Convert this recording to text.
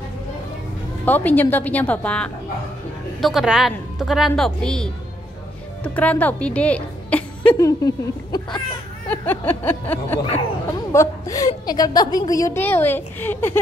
Oh, pinjam topinya Bapak. Tukeran, tukeran topi. Tukeran topi, Dek. Apa? Mbok, nyekel topi guyu dhewe.